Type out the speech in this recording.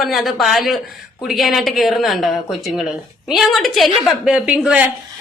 പറഞ്ഞ അത് പാല് കുടിക്കാനായിട്ട് കേറുന്നുണ്ടോ കൊച്ചുങ്ങള്? നീ അങ്ങോട്ട് ചെല്ല് പിങ്കുവേ.